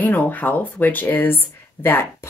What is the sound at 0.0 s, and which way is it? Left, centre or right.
Speech, left.